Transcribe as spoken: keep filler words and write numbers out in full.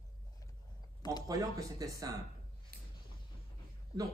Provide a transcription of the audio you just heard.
En croyant que c'était simple. Non.